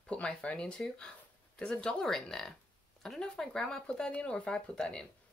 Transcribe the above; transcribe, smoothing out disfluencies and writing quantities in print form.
put my phone into. There's a dollar in there. I don't know if my grandma put that in or if I put that in.